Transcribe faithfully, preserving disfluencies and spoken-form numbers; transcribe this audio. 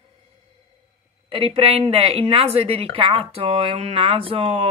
Riprende, il naso è delicato, è un naso.